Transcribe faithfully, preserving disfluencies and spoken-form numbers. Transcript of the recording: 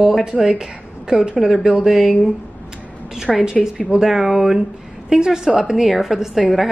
I had to like go to another building to try and chase people down. Things are still up in the air for this thing that I